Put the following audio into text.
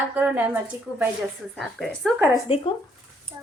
કરો ને એમાં ચીકુભાઈ જો શું સાફ કરે. શું કરસ દીકુ?